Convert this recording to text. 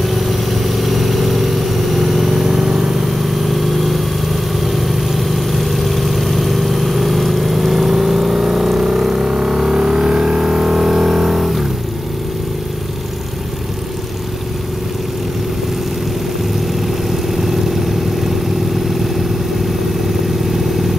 (no speech)